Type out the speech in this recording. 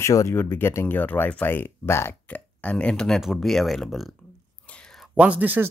Sure you would be getting your Wi-Fi back and internet would be available. Once this is